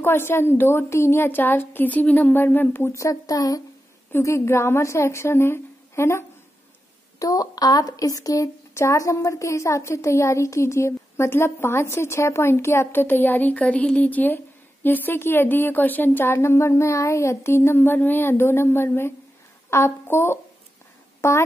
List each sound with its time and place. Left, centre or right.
0.0 s a woman's voice: left
4.2 s speech: left
7.2 s speech: left